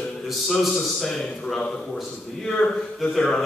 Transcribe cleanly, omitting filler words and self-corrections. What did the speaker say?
Is so sustained throughout the course of the year that they're